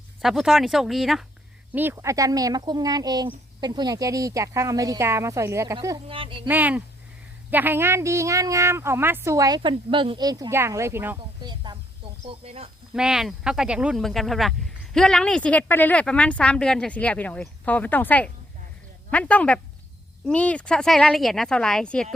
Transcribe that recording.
สาวผู้ทอนี่โชคดีเนาะ มีอาจารย์แม่มาคุมงานเอง เป็นผู้ใหญ่ใจดีจากทางอเมริกามาช่วยเหลือก็คือ คุมงานเอง แม่นอยากให้งานดีงานงามออกมาสวยเพิ่นเบิ่งเองทุกอย่างเลยพี่น้อง ตรงเป๊ะตามตรงปกเลยเนาะ แม่นเขาก็อยากรุ่นเบิ่งกันเพิ่นว่าเฮือนหลังนี้สิเฮ็ดไปเรื่อยๆประมาณ3 เดือนจังสิแล้วพี่น้องเอ้ยเพราะว่ามันต้องใส่ มันต้องแบบมีใส่รายละเอียดนะเท่าไหร่สิเฮ็ด